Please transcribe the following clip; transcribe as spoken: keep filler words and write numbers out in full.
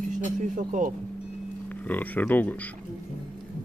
Ich noch viel verkaufen. Ja, ist ja logisch.